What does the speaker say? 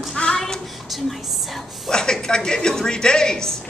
Time to myself. Well, I gave you 3 days.